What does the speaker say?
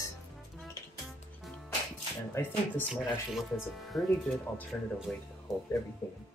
And I think this might actually work as a pretty good alternative way to hold everything in